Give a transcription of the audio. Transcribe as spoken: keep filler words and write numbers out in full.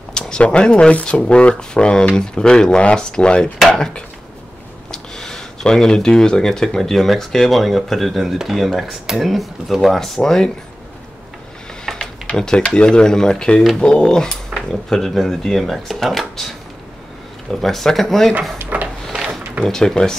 So I like to work from the very last light back. So what I'm gonna do is I'm gonna take my D M X cable and I'm gonna put it in the D M X in of the last light. I'm gonna take the other end of my cable, I'm gonna put it in the D M X out of my second light. I'm gonna take my